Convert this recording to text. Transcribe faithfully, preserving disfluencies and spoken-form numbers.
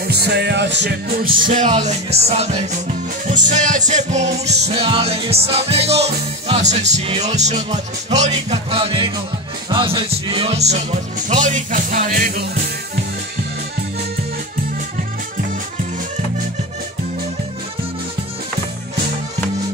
Puszczę ja cię, puszczę, ale nie samego. Puszczę ja cię, puszczę, ale nie samego. Każę ci osiodłać konika karego. Każę ci osiodłać konika karego.